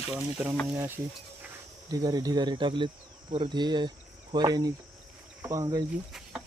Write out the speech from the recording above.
पहा मित्रांनो, हे असे ढिगारे ढिगारे टाकलेत. परत हे खोऱ्यानी पांगायचे.